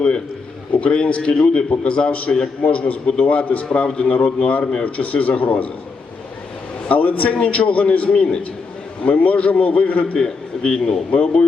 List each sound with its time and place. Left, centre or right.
0.7 s a man's voice: left
1.8 s a man's voice: left
4.9 s a man's voice: left
6.8 s a man's voice: left
9.1 s a man's voice: left
10.2 s a man's voice: left
11.1 s a man's voice: left